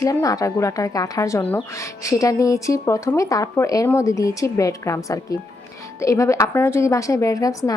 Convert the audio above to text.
না আটার গুঁড়াটাকে আঠার জন্য, সেটা নিয়েছি প্রথমে। তারপর এর মধ্যে দিয়েছি ব্রেড ক্রামস আর কি। তো এভাবে আপনারা যদি বাসায় ব্রেড ক্রামস না